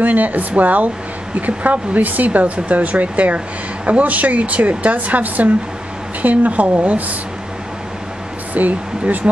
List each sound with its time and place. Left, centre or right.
0.0 s speech: right
8.5 s speech: right